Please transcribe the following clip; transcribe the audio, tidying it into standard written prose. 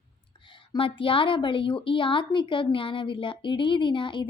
ಮತ್ಯಾರ ಬಳಿಯೂ ಈ ಆತ್ಮಿಕ ಜ್ಞಾನವಿಲ್ಲ. ಇಡೀ ದಿನ ಇದೇ.